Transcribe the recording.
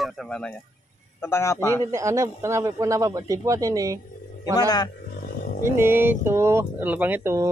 Sebenarnya. Tentang apa? Ini titik Anda kenapa dibuat ini? Gimana? Ini itu lubang itu.